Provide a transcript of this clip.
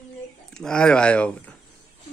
आयो, आयो।